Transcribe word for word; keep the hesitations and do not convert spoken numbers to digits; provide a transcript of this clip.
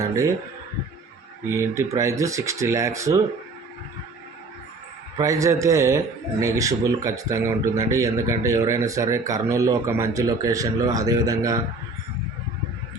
అండి. ఈ ఇంటి price sixty lakhs. Price అయితే నెగోషియబుల్ ఖచ్చితంగా ఉంటుందండి. ఎందుకంటే ఎవరైనా సరే కర్నూలులో ఒక మంచి లొకేషన్లో, అదేవిధంగా.